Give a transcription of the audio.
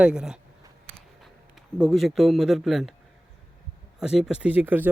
करा. बघू शकतो मदर प्लांट असे 35 एकरच्या.